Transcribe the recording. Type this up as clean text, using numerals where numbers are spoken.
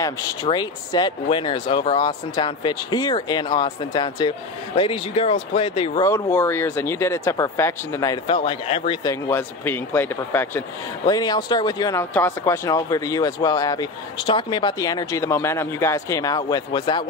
Straight set winners over Austintown Fitch here in Austintown too. Ladies, you girls played the Road Warriors and you did it to perfection tonight. It felt like everything was being played to perfection. Lainey, I'll start with you and I'll toss the question over to you as well, Abby. Just talk to me about the energy, the momentum you guys came out with. Was that